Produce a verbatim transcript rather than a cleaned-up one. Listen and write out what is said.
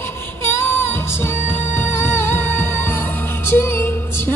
是一场。